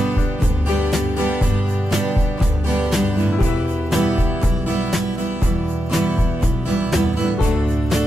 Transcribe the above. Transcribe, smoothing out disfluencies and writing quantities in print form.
(no speech)